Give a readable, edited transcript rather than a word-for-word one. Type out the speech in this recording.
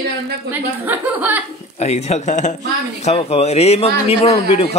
मैं नहीं खाऊंगा। आई देखा, खाओ, खाओ। अरे, मैं नहीं बनाऊँ वीडियो, खाओ।